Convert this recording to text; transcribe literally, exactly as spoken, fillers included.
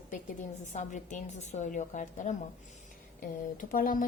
Beklediğinizi, sabrettiğinizi söylüyor kartlar ama e, toparlanma.